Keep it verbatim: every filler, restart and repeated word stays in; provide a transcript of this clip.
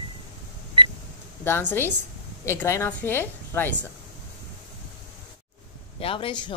The answer is a grain of a rice. Average.